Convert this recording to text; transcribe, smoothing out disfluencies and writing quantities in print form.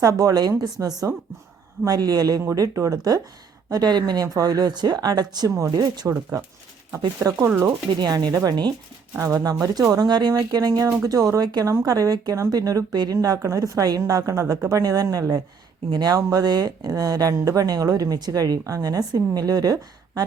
സബോളയും കിസ്മിസും മല്ലിയിലയും കൂടി ഇട്ട് കൊടുത്ത് ഒരു അലുമിനിയം ഫോയിൽ വെച്ച് അടച്ച് മൂടി വെച്ച് കൊടുക്കുക. അപ്പോൾ ഇത്രക്കുള്ളൂ ബിരിയാണിയുടെ പണി. അപ്പോൾ നമ്മൊരു ചോറും കറിയും വെക്കണമെങ്കിൽ നമുക്ക് ചോറ് വെക്കണം, കറി വെക്കണം, പിന്നെ ഒരു ഉപ്പേരി ഉണ്ടാക്കണം, ഒരു ഫ്രൈ ഉണ്ടാക്കണം, അതൊക്കെ പണി തന്നെയല്ലേ. ഇങ്ങനെ ആകുമ്പോൾ അത് രണ്ട് പണികൾ ഒരുമിച്ച് കഴിയും. അങ്ങനെ സിമ്മിലൊരു